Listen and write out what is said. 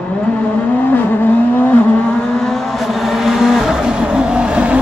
(no speech)